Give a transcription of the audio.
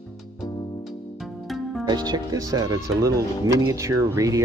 Guys, check this out. It's a little miniature radio.